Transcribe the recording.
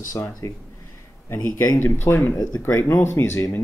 Society, and he gained employment at the Great North Museum in